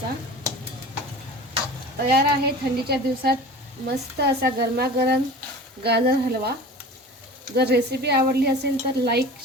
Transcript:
तयार आहे थंडीच्या दिवसात मस्त असा गरमागरम गाजर हलवा. जर रेसिपी आवडली असेल तर लाईक.